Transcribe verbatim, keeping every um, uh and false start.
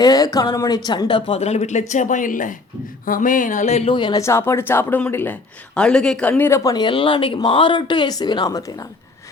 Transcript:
கணவன் மனைவி சண்டை, அதனால வீட்டில் ஜெபம் இல்லை. ஆமென், அல்லேலூயா. என்ன சாப்பாடு சாப்பிட முடியல, அழுகை கண்ணீரை பண்ணி எல்லாம் அன்றைக்கி மாறட்டும் இயேசுவின் நாமத்தினால்.